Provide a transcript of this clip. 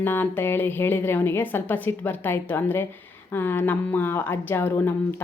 ಅಂತ ಹೇಳಿದರೆ ಅವನಿಗೆ ಸ್ವಲ್ಪ ಸಿಟ್ಟು ಬರ್ತಾಯಿತ್ತು. ಅಂದರೆ ನಮ್ಮ ಅಜ್ಜ ಅವರು ನಮ್ಮ.